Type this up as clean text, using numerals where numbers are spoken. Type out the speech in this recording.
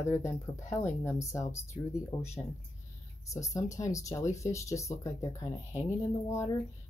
Rather than propelling themselves through the ocean. So sometimes jellyfish just look like they're kind of hanging in the water.